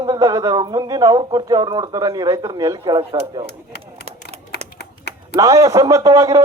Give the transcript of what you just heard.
ಗೊಂದಲದಾಗದಾರ. ಮುಂದಿನ ಅವ್ರ ಕುರ್ಚಿ ಅವ್ರು ನೋಡ್ತಾರ, ನೀ ರೈತರನ್ನ ಎಲ್ಲಿ ಕೇಳಕ್ ಸಾಧ್ಯ? ಅವ್ರು ನ್ಯಾಯ ಸಮ್ಮತವಾಗಿರುವ.